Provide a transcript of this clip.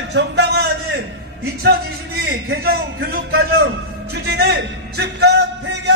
정당화하는 2022 개정 교육과정 추진을 즉각 폐기하라.